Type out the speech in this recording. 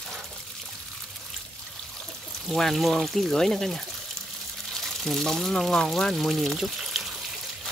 Qua anh mua 1,5 kg nữa cả nhà. Nhìn bông nó ngon quá, anh mua nhiều một chút.